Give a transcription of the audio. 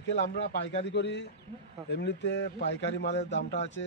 আমরা পাইকারি করি, এমনিতে পাইকারি মালের দামটা আছে।